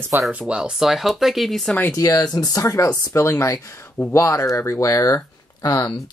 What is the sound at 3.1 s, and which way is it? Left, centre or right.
Speech, left.